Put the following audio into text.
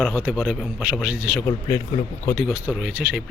হতে পারে এবং পাশাপাশি যে সকল প্লেটগুলো ক্ষতিগ্রস্ত রয়েছে সেই।